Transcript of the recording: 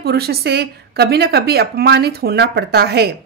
पुरुष से कभी न कभी अपमानित होना पड़ता है।